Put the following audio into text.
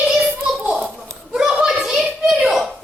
Иди свободно, проходи вперед.